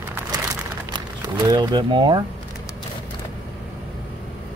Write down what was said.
Just a little bit more.